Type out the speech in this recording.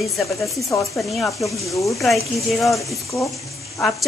ज़बरदस्त सी सॉस बनी है, आप लोग ज़रूर ट्राई कीजिएगा और इसको आप।